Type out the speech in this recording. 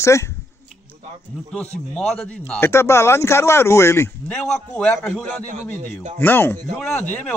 Você? Não trouxe moda de nada. Ele trabalha lá em Caruaru, ele. Nem uma cueca Jurandir não me deu. Não? Jurandir, meu.